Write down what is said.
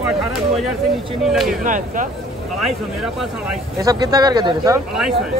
18-2000 से नीचे नहीं लगेगा। कितना है इसका? 250। मेरा पास 250। ये सब कितना करके दे रहे सर? 250।